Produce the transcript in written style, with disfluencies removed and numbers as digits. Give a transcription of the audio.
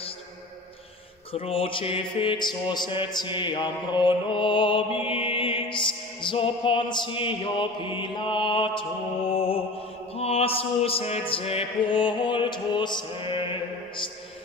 Crucifixus etiam pro nobis sub Pontio Pilato, passus et sepultus est.